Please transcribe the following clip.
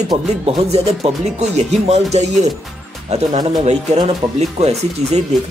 Public बहुत ज्यादा, public को यही माल चाहिए। हाँ तो नाना मैं वही कह रहा हूँ ना, पब्लिक को ऐसी चीजें देख।